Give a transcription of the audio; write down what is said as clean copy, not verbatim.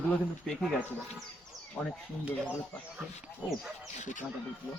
এগুলো কিন্তু পেকে গেছে, দেখো অনেক সুন্দরভাবে পাকছে। ও, হাতে কাঁটা ঢুকলো।